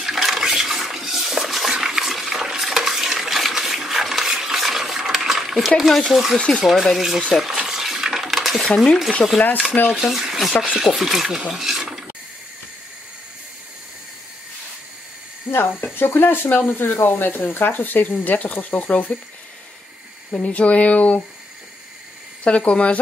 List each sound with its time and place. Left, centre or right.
0.0 s toilet flush: centre
5.8 s speech: centre
7.3 s stir: centre
8.3 s dishes: centre
8.6 s speech: centre
9.9 s speech: centre
11.5 s a sound: centre
15.5 s speech: left
20.2 s speech: left
22.4 s speech: left